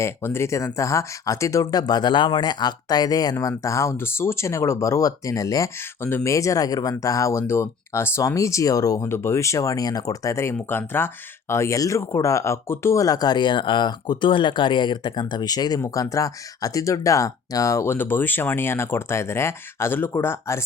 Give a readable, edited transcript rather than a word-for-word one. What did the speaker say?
ಒಂದು ರೀತಿಯಾದಂತಹ ಅತಿ ದೊಡ್ಡ ಬದಲಾವಣೆ ಆಗ್ತಾ ಇದೆ ಅನ್ನುವಂತಹ ಒಂದು ಸೂಚನೆಗಳು ಬರುವ ಹೊತ್ತಿನಲ್ಲೇ ಒಂದು ಮೇಜರ್ ಆಗಿರುವಂತಹ ಒಂದು ಸ್ವಾಮೀಜಿಯವರು ಒಂದು ಭವಿಷ್ಯವಾಣಿಯನ್ನು ಕೊಡ್ತಾ ಇದ್ದಾರೆ. ಈ ಮುಖಾಂತರ ಎಲ್ರಿಗೂ ಕೂಡ ಕುತೂಹಲಕಾರಿಯಾಗಿರ್ತಕ್ಕಂಥ ವಿಷಯ. ಇದ್ರ ಮುಖಾಂತರ ಅತಿ ದೊಡ್ಡ ಒಂದು ಭವಿಷ್ಯವಾಣಿಯನ್ನು ಕೊಡ್ತಾ ಇದ್ದಾರೆ. ಅದರಲ್ಲೂ ಕೂಡ.